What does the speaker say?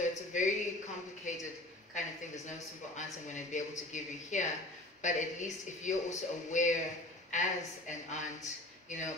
It's a very complicated kind of thing. There's no simple answer I'm going to be able to give you here, but at least if you're also aware as an aunt,